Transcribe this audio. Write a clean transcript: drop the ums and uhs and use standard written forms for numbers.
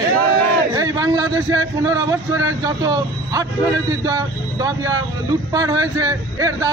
এই বাংলাদেশে 15 বছরের যত অর্থনৈতিক লুটপাট হয়েছে, এর।